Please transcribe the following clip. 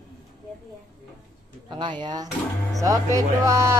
Tengah ya. Speed 2.